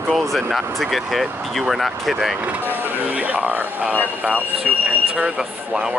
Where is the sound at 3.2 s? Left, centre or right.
Right.